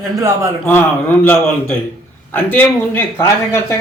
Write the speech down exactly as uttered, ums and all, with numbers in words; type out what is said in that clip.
రెండు లాభాలు. ఆ, రెండు లాభాలు ఉంటాయి. అంతే ముందే కార్యకర్తగా.